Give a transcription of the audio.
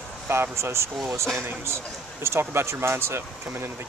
5 or so scoreless innings. Just talk about your mindset coming into the